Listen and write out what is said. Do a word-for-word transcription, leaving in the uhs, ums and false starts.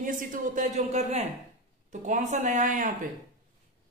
ही तो होता है जो हम कर रहे हैं, तो कौन सा नया है यहाँ पे?